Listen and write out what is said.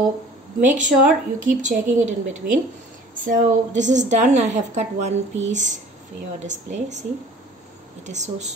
Make sure you keep checking it in between. So this is done. I have cut one piece for your display. See, it is so